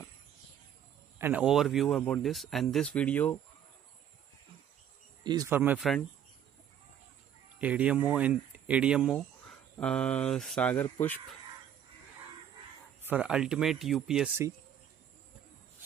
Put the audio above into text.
An overview about this, and this video is for my friend ADMO and ADMO Sagar Pushp for Ultimate UPSC.